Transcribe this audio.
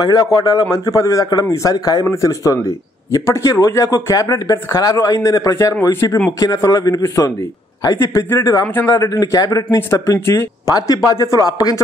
మహిళా కోటాలో మంత్రి పదవి దక్కడం ఈసారి ఖాయమని తెలుస్తోంది. ఇప్పటికీ రోజాకు కేబినెట్ బెర్త్ ఖరారు అయిందనే ప్రచారం వైసీపీ ముఖ్య నేతల్లో వినిపిస్తోంది. అయితే పెద్దిరెడ్డి రామచంద్రారెడ్డిని కేబినెట్ నుంచి తప్పించి పార్టీ బాధ్యతలు అప్పగించడం.